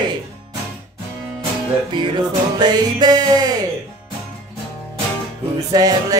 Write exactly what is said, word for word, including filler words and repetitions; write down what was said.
The beautiful lady. Who's that?